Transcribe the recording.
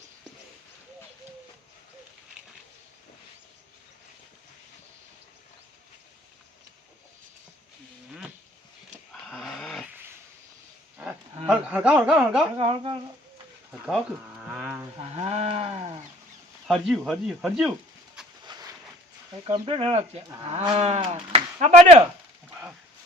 હળગાવ હળગાવ હળગાવ. હળગાવ, હળગાવ, હળગાવ. હળગાવ કે. હા. હરજીવ હરજીવ હરજીવ. કમ્પ્લીટ હળગ છે. હા, આ બાજુ.